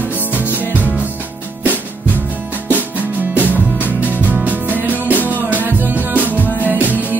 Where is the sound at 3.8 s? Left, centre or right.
Right.